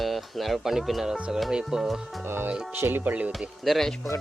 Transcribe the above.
नारळ पाणी पिणार आहोत सगळं. एक शेली पडली होती. जर रेंज पकड.